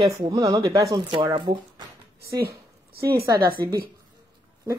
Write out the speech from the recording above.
Careful, una no dey buy something for Arabo. See, see inside as e be. Make.